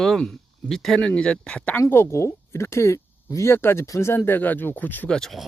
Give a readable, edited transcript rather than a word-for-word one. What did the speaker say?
밑에는 이제 다 딴 거고 이렇게 위에까지 분산돼 가지고 고추가 저